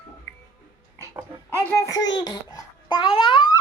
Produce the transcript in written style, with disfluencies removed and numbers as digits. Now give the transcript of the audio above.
এটা সুইট।